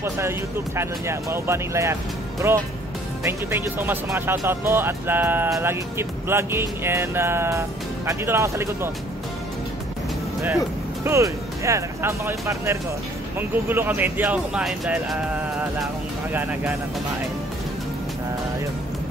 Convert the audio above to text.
Po sa YouTube channel niya, Maubaning Layas. Bro, thank you so much sa mga shoutout mo at lagi keep vlogging and nandito lang ako sa likod mo. Yeah. Huy! Yan, nakasama ko yung partner ko. Manggugulo kami, hindi ako kumain dahil wala akong makagana-gana kumain. Yun.